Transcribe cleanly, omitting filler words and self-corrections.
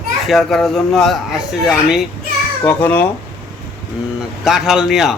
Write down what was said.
Share করার জন্য আসছি যে আমি কখনো কাঁঠাল নিয়ে।